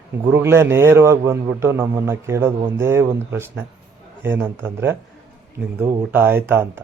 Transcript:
ಗುರುಗಳೇ ನೇರವಾಗಿ ಬಂದ್ಬಿಟ್ಟು ನಮ್ಮನ್ನು ಕೇಳೋದು ಒಂದೇ ಒಂದು ಪ್ರಶ್ನೆ, ಏನಂತಂದರೆ ನಿಮ್ಮದು ಊಟ ಆಯಿತಾ ಅಂತ.